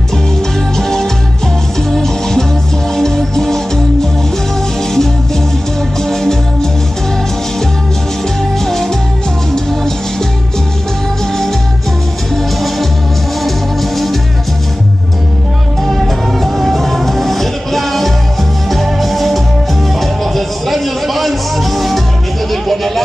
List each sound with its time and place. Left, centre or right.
0.7 s music: centre
8.6 s music: centre
15.9 s music: centre
22.5 s a sound: centre